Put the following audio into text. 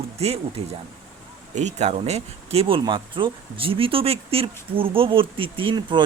ঊর্ধ্বে উঠে যান। এই কারণে কেবলমাত্র জীবিত ব্যক্তির পূর্ববর্তী তিন।